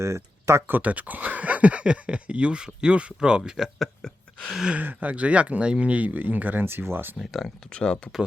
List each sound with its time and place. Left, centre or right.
0.0 s speech: right
0.7 s speech: right
3.8 s a sound: centre
4.7 s speech: right
7.2 s speech: centre
7.7 s speech: centre